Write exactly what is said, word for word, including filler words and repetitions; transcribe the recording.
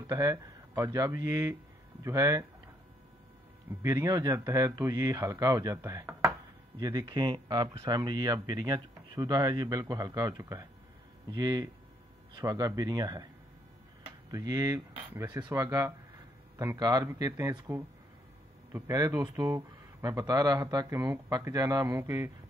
होता है और जब ये जो है बिरियाँ हो जाता है तो ये हल्का हो जाता है। ये देखें आपके सामने, ये अब बिरियाँ शुदा है, ये बिल्कुल हल्का हो चुका है। ये सुहागा बिरियाँ है। तो ये वैसे सुहागा तनकार भी कहते हैं इसको। तो प्यारे दोस्तों, मैं बता रहा था कि मुंह पक जाना, मुंह के।